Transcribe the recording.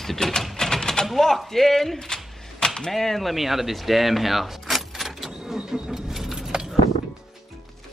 To do. I'm locked in! Man, let me out of this damn house.